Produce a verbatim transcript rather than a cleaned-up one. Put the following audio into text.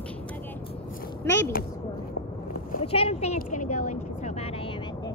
Okay. Maybe score. Which I don't think it's gonna go in because how bad I am at this.